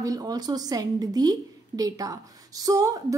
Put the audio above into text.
Will also send the data. So the